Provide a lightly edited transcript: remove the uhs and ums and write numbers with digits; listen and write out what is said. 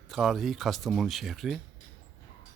Tarihi Kastamonu şehri.